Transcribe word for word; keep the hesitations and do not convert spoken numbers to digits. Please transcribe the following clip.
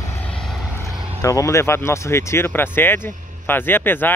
Então vamos levar do nosso retiro para a sede, fazer a pesagem.